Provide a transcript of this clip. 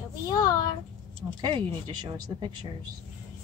Here we are. Okay, you need to show us the pictures.